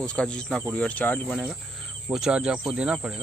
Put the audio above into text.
उसका जितना courier charge बनेगा वो चार्ज आपको देना पड़ेगा।